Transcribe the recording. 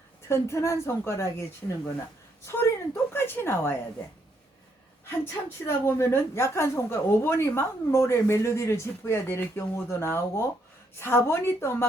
튼튼한 손가락에 치는 거나 소리는 똑같이 나와야 돼. 한참 치다 보면은 약한 손가락 5번이 막 노래 멜로디를 짚어야 될 경우도 나오고 4번이 또 막.